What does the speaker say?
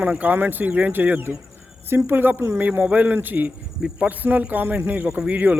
మనం కామెంట్స్ ఇవేం చేయొద్దు. సింపుల్గా మీ మొబైల్ నుంచి మీ పర్సనల్ కామెంట్ని ఒక వీడియోలో.